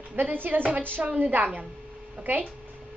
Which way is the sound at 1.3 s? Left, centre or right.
Right.